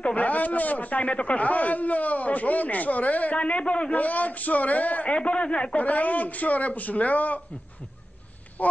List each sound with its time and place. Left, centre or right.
0.0 s speech: left
5.8 s speech: left
8.6 s a sound: left